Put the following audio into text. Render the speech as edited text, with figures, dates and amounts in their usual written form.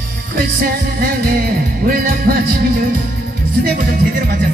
그 사랑에 울려 퍼지는 스텝을 좀 제대로 맞춰.